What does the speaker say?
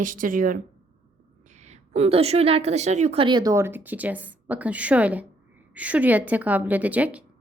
Birleştiriyorum. Bunu da şöyle arkadaşlar yukarıya doğru dikeceğiz. Bakın şöyle. Şuraya tekabül edecek.